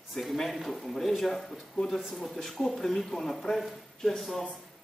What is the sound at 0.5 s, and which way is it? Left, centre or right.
Speech, centre.